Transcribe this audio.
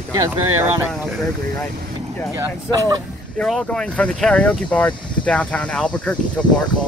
Yeah, it's very ironic. Darnell Gregory, right? Yeah. And so they're all going from the karaoke bar to downtown Albuquerque to a bar called